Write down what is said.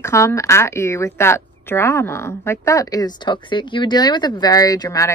Come at you with that drama. Like, that is toxic. You were dealing with a very dramatic